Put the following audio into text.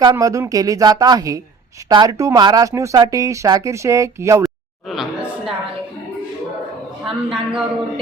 मधून केली जात आहे. स्टार टू महाराष्ट्र न्यूजसाठी शाकीर शेख, येवला. अस्सलाम वालेकुम. हम नांदगांव रोड.